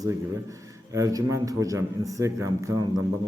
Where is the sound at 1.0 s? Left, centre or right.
Centre.